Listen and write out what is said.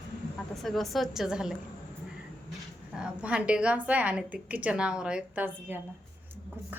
आता सगळं स्वच्छ झालंय. भांडे घासाय आणि ते किचन आवरा एक तास गेला. खूप.